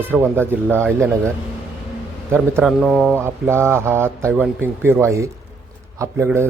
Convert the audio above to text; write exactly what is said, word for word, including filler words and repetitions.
श्रीगोंदा, जिल्हा अहिल्यानगर. तर मित्रांनो, आपला हा तैवान पिंक पेरू आहे. आपल्याकडं.